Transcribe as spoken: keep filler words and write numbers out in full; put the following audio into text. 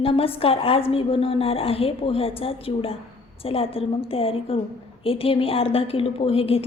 नमस्कार, आज मी बनवणार आहे पोह्याचा चिवडा. चला तर मग तयारी करू. येथे मी अर्धा किलो पोहे घेतले.